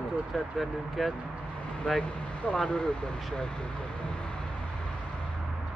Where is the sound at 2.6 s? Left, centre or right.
Left.